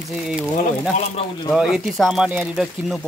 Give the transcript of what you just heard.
चाहिँ यही हो होइन। र यति सामान यहाँनिर किन्नु।